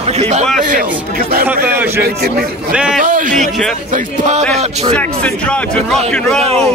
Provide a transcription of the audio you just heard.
He worships perversions. There speaketh sex and drugs and rock and roll.